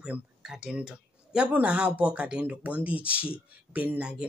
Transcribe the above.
Ka dị ndụ. Ya bụrụ na ha abụọ ka dị ndụ, kpọọ ndị ichie be nna gị.